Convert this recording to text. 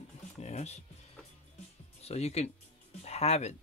Yes. So you can have it.